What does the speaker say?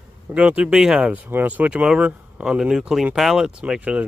We're going through beehives. We're going to switch them over onto new clean pallets, make sure there's